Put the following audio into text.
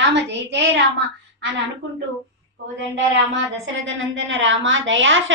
జయ జయ రామ అని అనుకుంటూ కోదండ రామ దశరథ నందన రామ దయా.